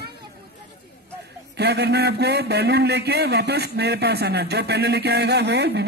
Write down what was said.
क्या करना है आपको? बैलून लेके वापस मेरे पास आना। जो पहले लेके आएगा वो।